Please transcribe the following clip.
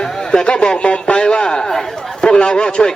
แต่ก็บอกหม่อมไปว่า พวกเราก็ช่วย